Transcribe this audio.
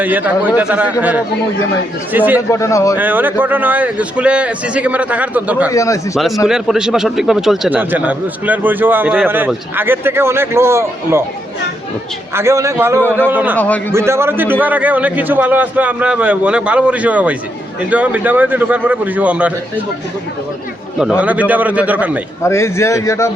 ইয়ে থাকবো, এটা তারা ক্যামেরা কোনো ইয়ে নাই, স্কুলে অনেক ঘটনা হয়। হ্যাঁ, অনেক ঘটনা হয়। স্কুলে সিসি ক্যামেরা থাকার তো দরকার। ইয়ে নাই, system নাই। মানে স্কুলের পরিষেবা সঠিকভাবে চলছে না। চলছে না স্কুলের পরিষেবা। মানে এটাই আপনারা বলছেন। আগের থেকে অনেক লো লো। আগে অনেক ভালো হতো বললাম না। অনেক ঘটনা হয়, কিন্তু কোনো বিদ্যাভারতী ঢোকার আগে অনেক কিছু ভালো আসলো, আমরা অনেক ভালো পরিষেবা পাইছি, কিন্তু এখন বিদ্যাভারতী ঢোকার পরে পরিষেবা আমরা ধন্যবাদ। আমরা বিদ্যাভারতীর দরকার নাই। আর এই যে ইয়েটা।